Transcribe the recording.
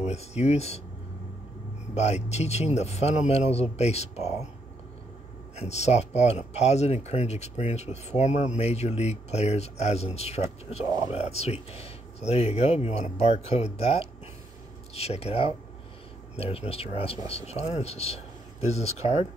With youth by teaching the fundamentals of baseball and softball in a positive, encouraging experience with former major league players as instructors. Oh, that's sweet. So there you go. If you want to barcode that, check it out. There's Mr. Rasmussen's phone. It's his business card.